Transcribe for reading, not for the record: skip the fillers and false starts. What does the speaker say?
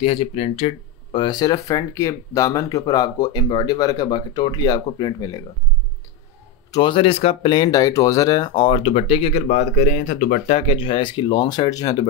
है जी प्रिंटेड, सिर्फ फ्रंट के दामन के ऊपर आपको एम्ब्रॉयडरी वर्क है, बाकी टोटली आपको प्रिंट मिलेगा। ट्राउज़र इसका plane die trouser है। और दुपट्टे की अगर बात करें तो दुपट्टा के जो है इसकी लॉन्ग साइड जो है।